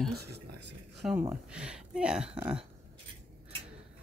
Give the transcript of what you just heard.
This is nice. Somewhere. Yeah. Huh.